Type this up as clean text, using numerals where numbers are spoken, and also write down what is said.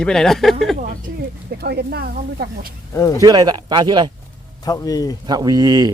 ไปไหนนะ ไม่บอกชื่อแต่เขาเห็นหน้าเขารู้จักหมด เออ ชื่ออะไรตาชื่ออะไร ทวี ทวี